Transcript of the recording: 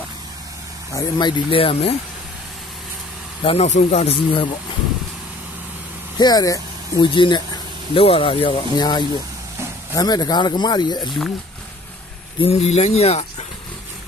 ဒါတွေအမိုက်တွေလဲရမယ်။ဒါနောက်ဆုံးကားတစ်စီးပဲပေါ့။ထည့်ရတဲ့ငွေကြေးနဲ့လောက်ရတာတွေကတော့အများကြီးပဲ။ဒါပေမဲ့ဒကာဒကမတွေရဲ့အလူဒီလမ်းကြီးက။